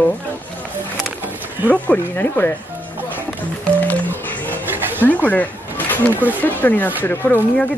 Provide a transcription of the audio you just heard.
ブロッコリー？何これ？何これ？でもこれセットになってる。これお土産。